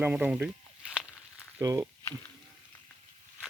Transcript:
মোটামুটি। তো।